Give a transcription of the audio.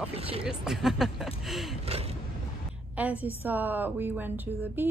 Coffee, cheers. As you saw, we went to the beach.